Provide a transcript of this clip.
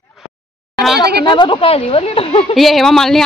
हाँ। मैं वो तो कह दी, ये हेमा मालिनी।